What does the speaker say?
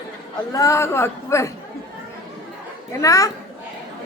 அல்லாஹ் அக்பர். என்ன?